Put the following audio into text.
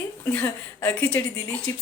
खिचडी दिली, चिप्स.